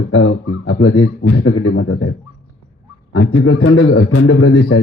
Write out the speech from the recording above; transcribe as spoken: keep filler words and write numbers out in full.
का आपला देश उष्णकटिबंधात आहे आणि तिकडं थंड थंड प्रदेश आहे.